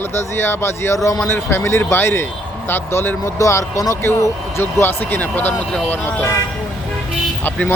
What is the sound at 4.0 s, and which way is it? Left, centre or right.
Speech, left.